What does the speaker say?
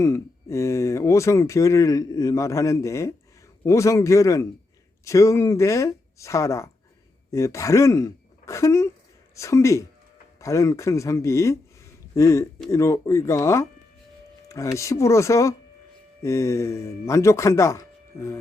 오성별을 말하는데, 오성별은 정대사라, 바른 큰 선비, 바른 큰 선비가 10으로서 만족한다.